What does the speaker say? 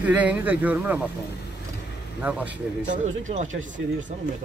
Ürəyini də görmürəm axı onun. Nə baş verirsə. Sən özün günahkar hiss edirsən ümumiyyətlə?